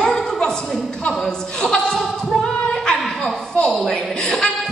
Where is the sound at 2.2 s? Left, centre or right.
Centre.